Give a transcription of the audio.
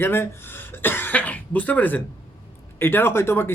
এখানে বুঝতে পেরেছেন? এটারও হয়তো বা।